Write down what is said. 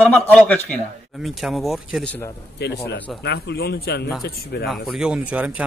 Aloqaga chiqinglar. Ming kami bor, kelishiladi. Kelishiladi. Naqd pulga 13,5 gacha tushib beramiz. Naqd pulga 13,5.